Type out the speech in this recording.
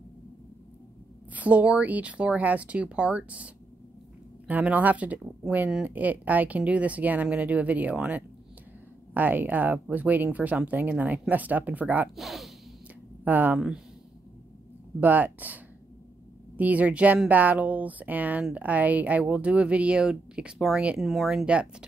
floor. Each floor has two parts. And I'll have to, when I can do this again, I'm going to do a video on it. I was waiting for something and then I messed up and forgot. But these are gem battles, and I will do a video exploring it in more in depth.